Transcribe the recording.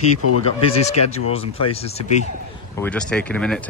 People, we've got busy schedules and places to be, but we're just taking a minute to